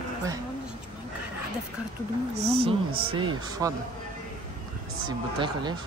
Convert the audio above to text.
Ué. Um monte de gente mal encarada, ficaram tudo me olhando. Sim, eu sei, é foda. Esse boteco ali é